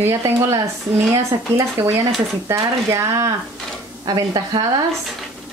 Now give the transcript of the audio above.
Yo ya tengo las mías aquí, las que voy a necesitar ya aventajadas.